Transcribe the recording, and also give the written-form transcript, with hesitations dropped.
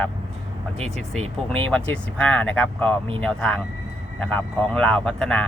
วันที่ 14พรุ่งนี้วันที่ 15 นะครับก็มีแนวทาง นะครับของลาวพัฒนา